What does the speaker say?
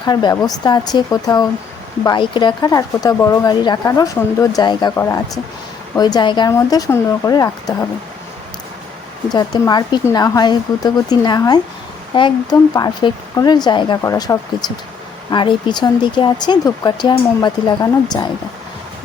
ব্যবস্থা আছে, কোথাও বাইক রাখার আর কোথাও বড় গাড়ি রাখারও সুন্দর জায়গা করা আছে। ওই জায়গার মধ্যে সুন্দর করে রাখতে হবে, যাতে মারপিট না হয়, গুঁতোগুতি না হয়। একদম পারফেক্ট করে জায়গা করা সব কিছুর। আর এই পিছন দিকে আছে ধূপকাঠি আর মোমবাতি লাগানোর জায়গা।